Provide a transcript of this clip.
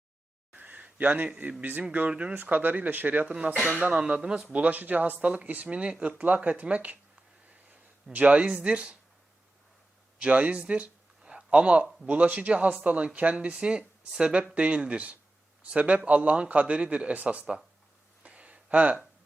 Yani bizim gördüğümüz kadarıyla şeriatın naslarından anladığımız bulaşıcı hastalık ismini ıtlak etmek caizdir. Caizdir. Ama bulaşıcı hastalığın kendisi sebep değildir. Sebep Allah'ın kaderidir esasta. He.